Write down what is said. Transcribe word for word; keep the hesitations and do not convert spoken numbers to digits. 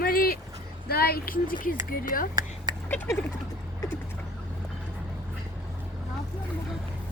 Mari daha ikinci kez görüyor. Ne yapıyorsun baba?